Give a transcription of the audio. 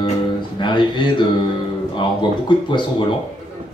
Ça m'est arrivé de... Alors on voit beaucoup de poissons volants.